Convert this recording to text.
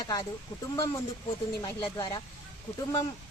కాదు, కుటుంబం ముందుకు పోతుంది మహిళ ద్వారా. కుటుంబం.